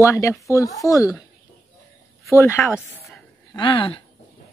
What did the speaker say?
Buah dia full, full. Full house.